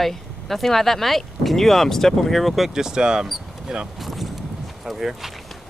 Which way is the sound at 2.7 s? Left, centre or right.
Centre.